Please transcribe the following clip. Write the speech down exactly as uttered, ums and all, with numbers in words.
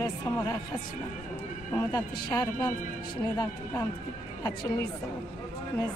مرخص شدم. اومدم تو شهر بند، شنیدم که بند بچه نیست.